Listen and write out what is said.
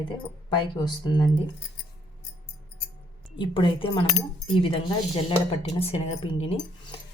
అయితే పైకి వస్తుందండి. ఇప్పుడైతే మనము ఈ విధంగా జల్లెడ పట్టిన శనగపిండిని.